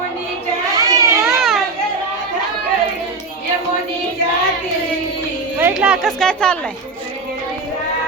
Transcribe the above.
बघितला कस काय चाललंय?